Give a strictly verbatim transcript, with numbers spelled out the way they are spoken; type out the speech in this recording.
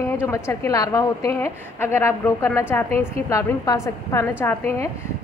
हैं, जो मच्छर के लार्वा होते हैं। अगर आप ग्रो करना चाहते हैं, इसकी फ्लावरिंग पा सक पाना चाहते हैं।